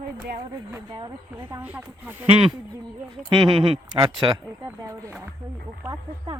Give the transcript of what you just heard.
দেওরের ছেলেটা আমার কাছে থাকে, দিল্লি গেছে। হুম হুম হুম আচ্ছা। এটা দেওরের আছে, ওই ওপাশেরটা।